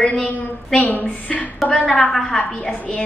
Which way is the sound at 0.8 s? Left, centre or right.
Left.